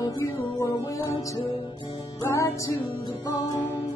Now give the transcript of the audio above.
You were winter, right to the bone.